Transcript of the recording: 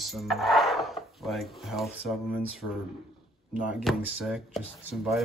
Some like health supplements for not getting sick, just some vitamins.